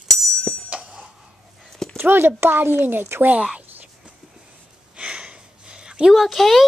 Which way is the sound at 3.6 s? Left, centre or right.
Right.